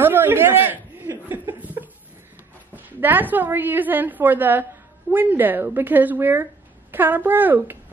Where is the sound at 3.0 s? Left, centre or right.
Right.